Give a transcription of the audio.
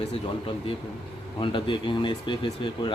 এসে জল টল দিয়ে ঘন্টা দুয়েক এখানে স্প্রে ফেস্প্রে করে।